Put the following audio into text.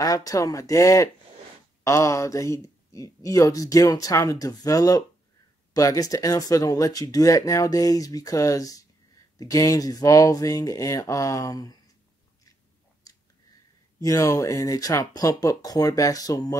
I tell my dad that he, just give him time to develop. But I guess the NFL don't let you do that nowadays because the game's evolving and, and they try to pump up quarterbacks so much.